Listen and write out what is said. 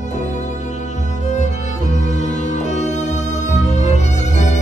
(no speech)